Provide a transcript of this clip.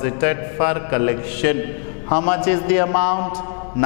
Deposited for collection. How much is the amount?